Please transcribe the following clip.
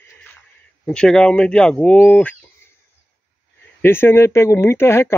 Quando chegar o mês de agosto. Esse ano ele pegou muita recalque.